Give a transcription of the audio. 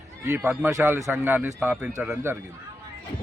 ఈ పద్మశాలి సంఘాన్ని స్థాపించడం జరిగింది.